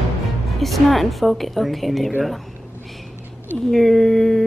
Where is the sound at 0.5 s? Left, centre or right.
Centre.